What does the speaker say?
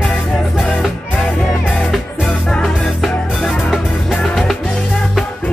Somebody turn around and shout.